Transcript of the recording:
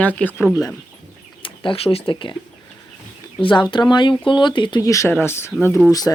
Ніяких проблем. Так що ось таке. Завтра маю вколоти і тоді ще раз на другу.